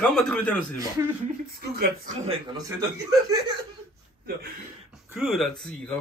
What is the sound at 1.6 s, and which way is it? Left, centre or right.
Speech, right.